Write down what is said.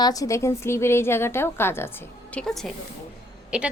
আছে দেখেন, স্লিভের এই জায়গাটাও কাজ আছে, ঠিক আছে। এটা।